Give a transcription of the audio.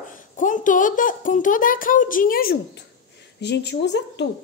Com toda a caldinha junto. A gente usa tudo.